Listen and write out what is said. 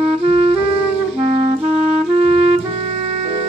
(no speech)